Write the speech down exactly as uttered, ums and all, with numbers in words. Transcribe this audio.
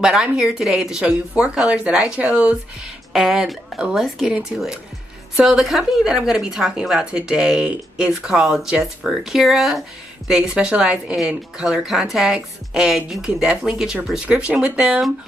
But I'm here today to show you four colors that I chose, and let's get into it. So the company that I'm going to be talking about today is called Just for Keira. They specialize in color contacts, and you can definitely get your prescription with them.